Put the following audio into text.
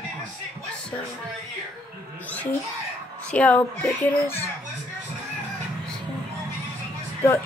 So, see how big it is? See? The